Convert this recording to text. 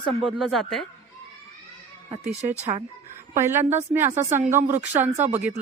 संबोधलं जाते. अतिशय छान. पहिल्यांदाच मी असा संगम वृक्षांचा बघितला.